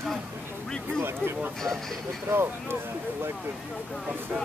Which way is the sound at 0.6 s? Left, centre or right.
Centre.